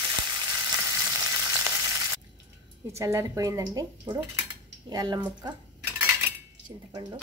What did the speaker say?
ఇది చల్లారిపోయిందండి. ఇప్పుడు ఈ అల్లం ముక్క, చింతపండు.